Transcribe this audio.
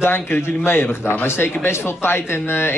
Danken dat jullie mee hebben gedaan. Wij steken best veel tijd en